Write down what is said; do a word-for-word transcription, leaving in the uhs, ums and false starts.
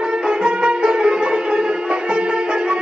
(no speech)